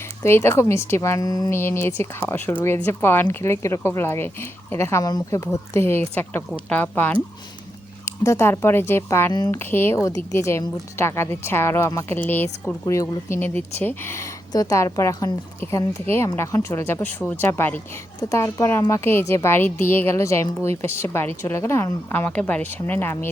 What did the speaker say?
তো এই দেখো মিষ্টি পান নিয়ে নিয়েছি, খাওয়া শুরু হয়ে গেছে। পান খেলে কীরকম লাগে, এ দেখো আমার মুখে ভর্তি হয়ে গেছে একটা গোটা পান। তো তারপরে যে পান খেয়ে ওদিক দিয়ে জামাইবাবু টাকা দিচ্ছে, আরও আমাকে লেস কুরকুরি ওগুলো কিনে দিচ্ছে। তো তারপর এখন এখান থেকে আমরা এখন চলে যাব সোজা বাড়ি। তো তারপর আমাকে এই যে বাড়ি দিয়ে গেল জামাইবাবু, ওই পাশে বাড়ি চলে গেল, আমাকে বাড়ির সামনে নামিয়ে।